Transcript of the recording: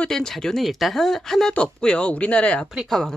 된 자료는 일단 하나도 없고요. 우리나라의 아프리카